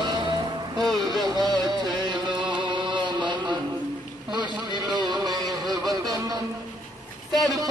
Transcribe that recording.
हो रहा चैनो अमन, मुश्किलों में है वतन। सर।